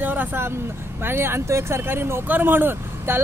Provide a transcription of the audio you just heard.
असा आणि तो एक सरकारी नोकर म्हणून त्याला.